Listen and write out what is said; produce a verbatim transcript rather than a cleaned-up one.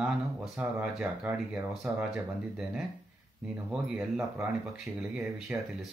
ನಾನು ಹೊಸ ರಾಜ, ಕಾಡಿಗೆ ಹೊಸ ರಾಜ ಬಂದಿದ್ದೇನೆ, ನೀನು ಹೋಗಿ ಎಲ್ಲ ಪ್ರಾಣಿ ಪಕ್ಷಿಗಳಿಗೆ ವಿಷಯ ತಿಳಿಸು.